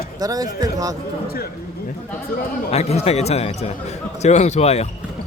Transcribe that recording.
나랑 했을 땐 가. 네? 아, 괜찮아, 괜찮아, 괜찮아. 재호 형 좋아해요.